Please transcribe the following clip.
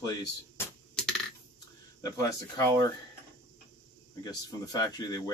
Please. That plastic collar, I guess from the factory they